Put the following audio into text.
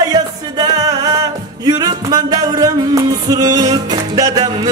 Soyasida yuribman davrim surib dadamni.